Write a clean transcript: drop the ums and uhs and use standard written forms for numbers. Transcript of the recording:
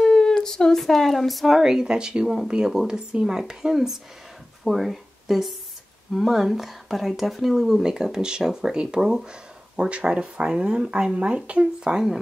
So sad. I'm sorry that you won't be able to see my pins for this month, but I definitely will make up and show for April or try to find them. I might can find them.